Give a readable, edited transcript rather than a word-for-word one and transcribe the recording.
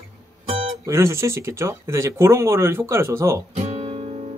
뭐 이런 식으로 칠 수 있겠죠. 그래서 이제 그런 거를 효과를 줘서.